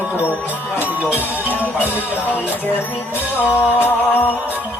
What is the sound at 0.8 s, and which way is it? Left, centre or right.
Music, right.